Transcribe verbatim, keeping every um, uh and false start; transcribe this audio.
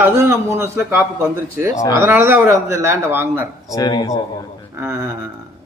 அதுவும் மூணு வருஷத்துல காப்புக்கு வந்துருச்சு. அதனாலதான் அவர் அந்த லேண்டை வாங்கினார். சரிங்க சரிங்க. ஆஹ்.